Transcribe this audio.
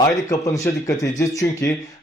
Aylık kapanışa dikkat edeceğiz çünkü